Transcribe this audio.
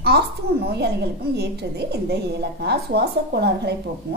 Asthma நோயாளிகளுக்கும் ஏற்றது இந்த ஏலக்காய். சுவாச கோளாறுகளை போக்கும்.